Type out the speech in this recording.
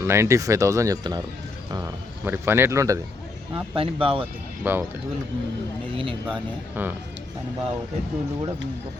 95,000 చెప్తున్నారు. మరి పని ఎట్లుంటుంది? పని బాగుతాయి. బాగుంటుంది. దూళ్ళు మెదిగినాయి బాగానే. పని బాగుతాయి, దూళ్ళు కూడా.